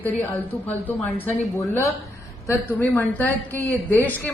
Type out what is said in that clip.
तरी आलतू फालतू माणसांनी बोललं तर तुम्ही म्हणतायत की ये देश के.